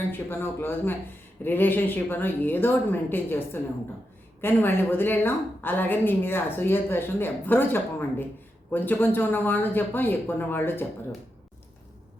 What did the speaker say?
Friendship అనో, close relationship అనో ఏదో ఒకటి మెయింటైన్ చేస్తూనే ఉంటాం. కానీ వాళ్ళని వదిలేళ్ళాం. అలాగే నీ మీద అసూయ ద్వేషం ఉంది ఎవ్వరూ చెప్పమండి. కొంచెం కొంచెం ఉన్నవాళ్ళు చెప్పం, ఎక్కువ ఉన్న వాళ్ళు చెప్పరు.